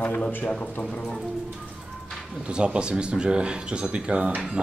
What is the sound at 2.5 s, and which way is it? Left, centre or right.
Speech, centre.